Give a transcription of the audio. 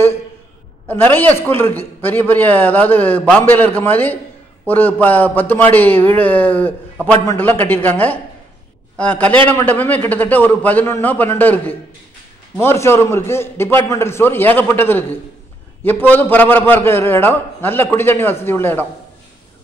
நிறைய ஸ்கூல் இருக்குது. பெரிய பெரிய, அதாவது பாம்பேயில் இருக்க மாதிரி ஒரு 10 மாடி வீடு அப்பார்ட்மெண்ட்டெல்லாம் கட்டியிருக்காங்க. கல்யாண மண்டபமே கிட்டத்தட்ட ஒரு 11 12 இருக்குது. மோர் ஷோரூம் இருக்குது. டிபார்ட்மெண்டல் ஸ்டோர் ஏகப்பட்டது இருக்குது. எப்போதும் பரபரப்பாக இருக்கிற இடம். நல்ல குடிதண்ணி வசதி உள்ள இடம்.